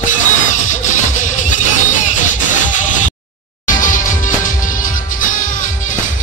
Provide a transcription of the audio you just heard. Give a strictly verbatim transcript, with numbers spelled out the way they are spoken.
(no speech)